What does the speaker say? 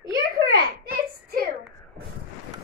You're correct. It's 2.